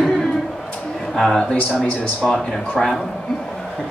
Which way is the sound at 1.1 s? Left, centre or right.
Centre.